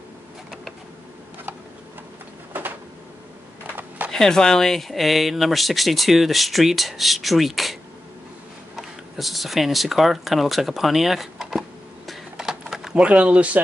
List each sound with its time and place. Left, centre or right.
4.1 s speech: centre
8.7 s speech: centre
12.1 s a sound: centre
12.9 s speech: centre